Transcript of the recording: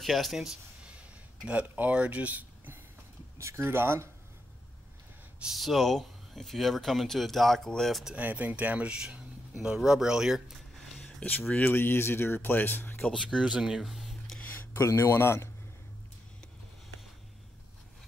Castings that are just screwed on. So if you ever come into a dock, lift, anything damaged in the rubrail here, it's really easy to replace. A couple screws and you put a new one on.